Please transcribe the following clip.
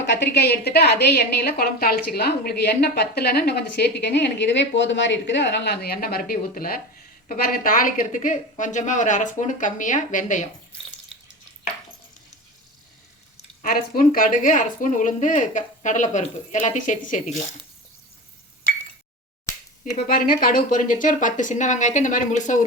கத்திரிக்காய் எடுத்துகிட்டு அதே எண்ணெயில் குழம்பு தாளிச்சிக்கலாம். உங்களுக்கு எண்ணெய் பத்தலைன்னா இன்னும் கொஞ்சம் சேர்த்திக்கங்க. எனக்கு இதுவே போது மாதிரி இருக்குது, அதனால் நான் அந்த எண்ணெய் மறுபடியும் ஊற்றலை. இப்போ பாருங்கள், தாளிக்கிறதுக்கு கொஞ்சமாக ஒரு அரை ஸ்பூனு கம்மியாக வெந்தயம், அரை ஸ்பூன் கடுகு, அரை ஸ்பூன் உளுந்து, கடலைப்பருப்பு எல்லாத்தையும் சேர்த்திக்கலாம். இப்போ பாருங்கள், கடுகு பொரிஞ்சிருச்சு. ஒரு 10 சின்ன வெங்காயத்தை இந்த மாதிரி முழுசாக.